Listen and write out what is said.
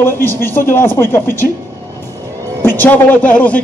Víš, co dělá spojka v piči? Piča, vole, to je hrozně.